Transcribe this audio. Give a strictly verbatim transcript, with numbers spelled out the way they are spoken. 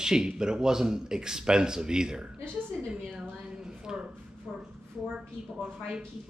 Cheap, but it wasn't expensive either. It's just in the middle, and for for four people or five people.